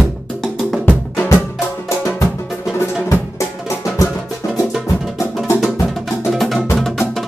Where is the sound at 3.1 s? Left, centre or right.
Left.